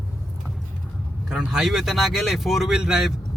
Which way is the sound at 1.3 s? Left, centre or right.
Centre.